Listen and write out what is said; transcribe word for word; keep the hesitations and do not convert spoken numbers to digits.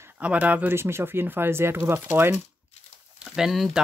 Aber da würde ich mich auf jeden Fall sehr drüber freuen, wenn da